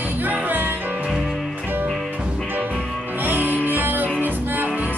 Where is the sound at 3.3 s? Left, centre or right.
Right.